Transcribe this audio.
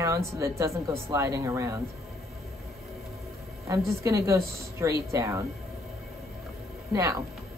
Down so that it doesn't go sliding around. I'm just gonna go straight down. Now,